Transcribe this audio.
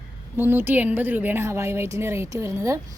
380 രൂപയാണ് ഹവായി വൈറ്റിന്റെ റേറ്റ് വരുന്നത്.